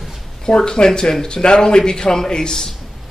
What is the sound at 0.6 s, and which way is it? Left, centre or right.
Speech, left.